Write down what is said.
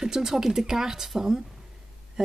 En toen trok ik de kaart van.